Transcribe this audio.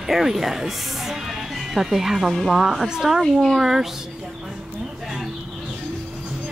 Areas. But they have a lot of Star Wars.